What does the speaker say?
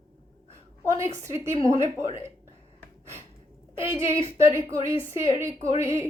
অনেক স্মৃতি মনে পড়ে। এই যে ইফতারি করি, সেহরি করি।